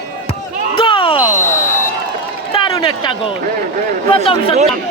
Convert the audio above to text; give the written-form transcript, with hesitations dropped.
গোল! দারুণ একটা গোল। প্রথম।